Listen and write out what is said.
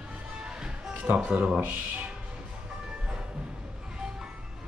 Kitapları var.